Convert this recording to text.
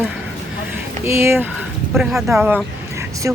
І пригадала.